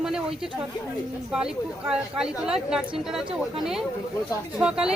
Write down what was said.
মানে ওই যে বালিপুর কালীতলায় ফ্ল্যাট সেন্টার আছে, ওখানে সকালে।